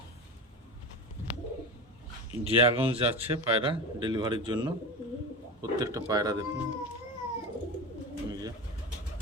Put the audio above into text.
জিয়াগঞ্জ যাচ্ছে পায়রা ডেলিভারির জন্য। প্রত্যেকটা পায়রা দেখুন। এই যে।